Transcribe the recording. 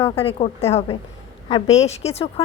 সহকারে করতে হবে। আর বেশ কিছুক্ষণ।